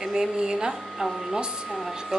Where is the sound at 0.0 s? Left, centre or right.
Centre.